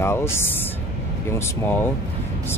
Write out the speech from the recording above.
Yung small.